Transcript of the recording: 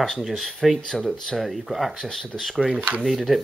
Passenger's feet so that you've got access to the screen if you needed it.